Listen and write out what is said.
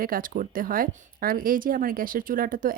কাজ করতে হয়। আর এই যে আমার গ্যাসের চুলাটা তো।